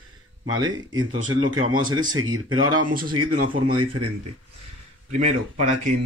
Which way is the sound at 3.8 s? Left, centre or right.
Right.